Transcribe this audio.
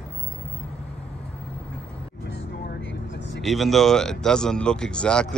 Even though it doesn't look exactly